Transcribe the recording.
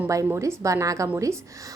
বোম্বাই মরিচ বা নাগা মরিচ।